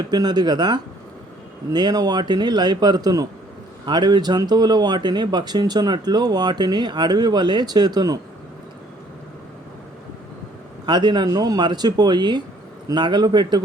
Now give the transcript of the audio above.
చెప్పినది గదా. నేను వాటిని లయపరతును. అడవి జంతువులు వాటిని భక్షించునట్లు వాటిని అడవి వలె చేతును. అది నన్ను మరచిపోయి నగలు పెట్టుకు.